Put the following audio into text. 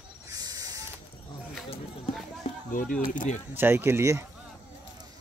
चाय के लिए।